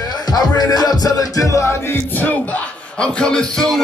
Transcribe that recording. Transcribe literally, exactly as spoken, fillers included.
I ran it up, tell the dealer I need two. I'm coming through.